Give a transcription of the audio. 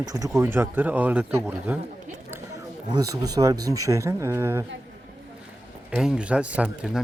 Çocuk oyuncakları ağırlıkta burada. Burası bu sefer bizim şehrin en güzel semtlerinden.